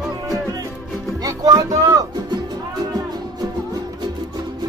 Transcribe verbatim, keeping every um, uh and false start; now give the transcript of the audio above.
¿Y cuándo?